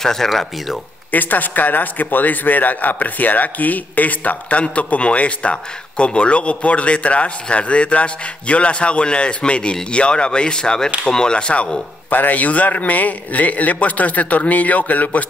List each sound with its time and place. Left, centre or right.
0.0 s speech: centre
1.1 s a man's voice: left; by 11.8 s centre
12.1 s a man's voice: left